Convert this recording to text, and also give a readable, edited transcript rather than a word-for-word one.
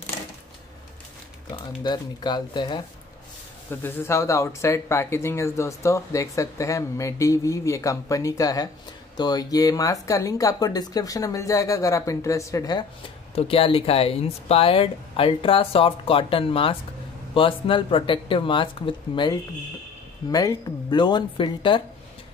तो अंदर निकालते हैं। तो this is how the outside packaging is दोस्तों, देख सकते हैं मेडीवीव ये कंपनी का है। तो ये मास्क का लिंक आपको डिस्क्रिप्शन में मिल जाएगा अगर आप इंटरेस्टेड है। तो क्या लिखा है, inspired ultra soft cotton mask, personal protective mask with melt blown filter।